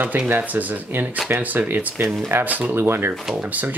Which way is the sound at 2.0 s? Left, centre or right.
Right.